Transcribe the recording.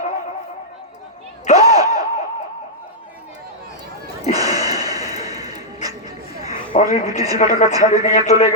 চলো। আরে বিটি ছেলেটাকে ছাড়িয়ে নিয়ে চলে।